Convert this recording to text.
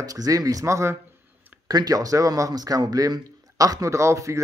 Habt gesehen, wie ich es mache. Könnt ihr auch selber machen, ist kein Problem. Acht nur drauf, wie gesagt.